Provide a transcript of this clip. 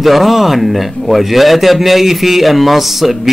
جدران. وجاءت أبنائي في النص.